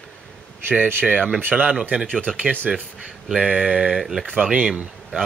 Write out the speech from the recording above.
שהממשלה נותנת יותר כסף לכפרים.